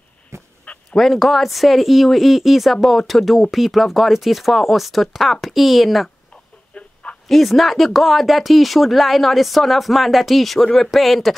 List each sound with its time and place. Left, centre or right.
0.3 s goose: right
0.9 s speech: centre
6.7 s a sound: left
7.2 s speech: centre